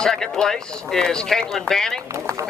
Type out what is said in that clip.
Second place is Caitlin Banning from